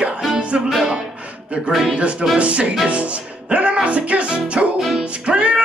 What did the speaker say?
Kinds of leather, the greatest of the sadists, and the masochists too, screaming.